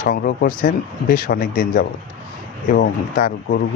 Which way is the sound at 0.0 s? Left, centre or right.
Left.